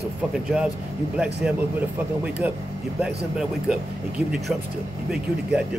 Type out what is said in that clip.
Some fucking jobs. You black Sambos better fucking wake up. You black Sambos better wake up and give it to Trumpster. You better give it to goddamn.